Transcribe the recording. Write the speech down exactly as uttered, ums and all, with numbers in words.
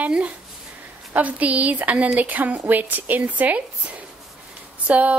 Of these, and then they come with inserts. So